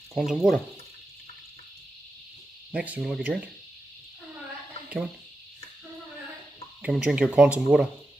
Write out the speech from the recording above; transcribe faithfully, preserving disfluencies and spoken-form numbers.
Quantum water. Next, you would like a drink? I'm alright. Come on. I'm alright. Come and drink your quantum water.